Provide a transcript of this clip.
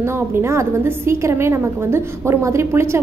அப்படின்னா அது வந்து சீக்கிரமே நமக்கு வந்து ஒரு மாதிரி புளிச்ச